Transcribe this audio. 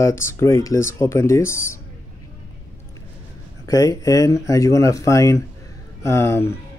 That's great. Let's open this. Okay, and you're gonna find